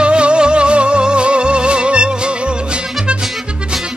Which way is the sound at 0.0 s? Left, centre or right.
Right.